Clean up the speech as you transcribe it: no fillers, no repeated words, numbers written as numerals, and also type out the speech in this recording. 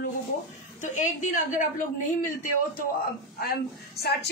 लोगों को। तो एक दिन अगर आप लोग नहीं मिलते हो तो I am.